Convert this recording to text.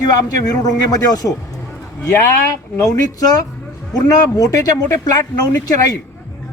किंवा आमच्या विरूर डोंगेमध्ये असो, या नवनीतचं पूर्ण मोठेच्या मोठे प्लॅट नवनीतचे राहील.